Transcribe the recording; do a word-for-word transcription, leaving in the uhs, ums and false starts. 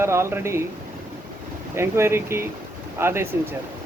Already ఎంక్వైరీకి ఆదేశించారు.